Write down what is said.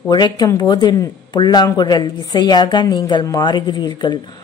உழைக்கும் போது புல்லாங்குழல் இசையாக நீங்கள் மாறுகிறீர்கள்.